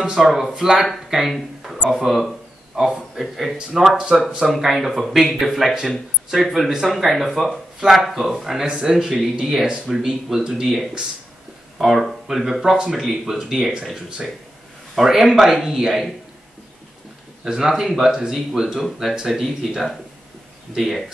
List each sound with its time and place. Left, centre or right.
0.2 s speech: centre
17.5 s speech: centre